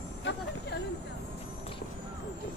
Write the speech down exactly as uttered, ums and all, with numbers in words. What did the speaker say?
あるんちゃう。